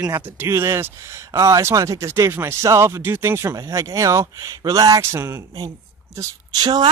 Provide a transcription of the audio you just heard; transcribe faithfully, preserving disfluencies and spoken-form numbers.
Didn't have to do this. Oh, I just wanna take this day for myself and do things for my, like, you know, relax and, and just chill out.